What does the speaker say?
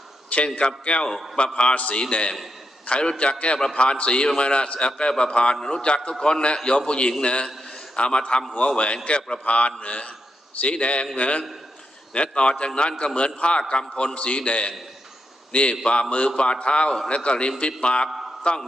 เช่นกับแก้วประภาสีแดงใครรู้จักแก้วประพานสีไหมล่ะแก้วประพานรู้จักทุกคนนะโยมผู้หญิงนะเอามาทำหัวแหวนแก้วประพานนะสีแดงนะ และต่อจากนั้นก็เหมือนผ้ากำพลสีแดง นี่ฝ่ามือฝ่าเท้าและก็ริมฝีปากต้อง